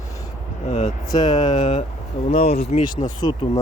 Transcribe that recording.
Це вона розміщена суто на.